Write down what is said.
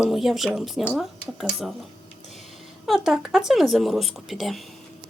Я вже вам зняла, показала. Отак, а це на заморозку піде.